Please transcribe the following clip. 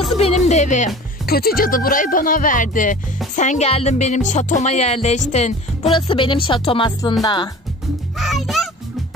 Burası benim de evim. Kötü cadı burayı bana verdi. Sen geldin benim şatoma yerleştin. Burası benim şatom aslında. Hayır.